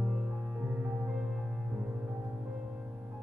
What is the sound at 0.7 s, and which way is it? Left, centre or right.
Music, right.